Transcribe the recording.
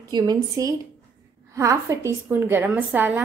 Cumin seed, half a teaspoon garam masala.